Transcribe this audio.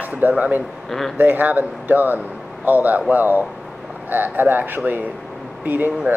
To Denver. I mean, they haven't done all that well at actually beating.